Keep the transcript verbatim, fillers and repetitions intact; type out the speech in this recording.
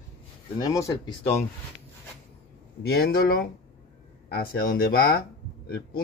Tenemos el pistón, viéndolo hacia donde va el punto.